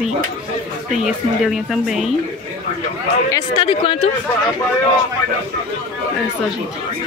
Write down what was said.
Tem esse modelinho também. Essa tá de quanto? Olha só, gente.